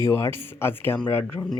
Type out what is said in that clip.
Viewers, আজকে আমরা drone.